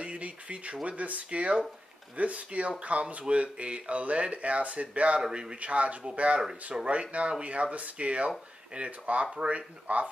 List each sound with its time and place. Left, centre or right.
0.0 s a sound: right
0.8 s speech: right
5.2 s a man's voice: right
5.6 s speech: right